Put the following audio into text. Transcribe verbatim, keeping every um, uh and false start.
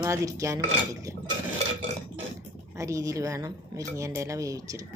വേവാതിരിക്കാനും പാടില്ല. ആ രീതിയിൽ വേണം മുരിങ്ങേന്റെ ഇല വേവിച്ചെടുക്കാൻ.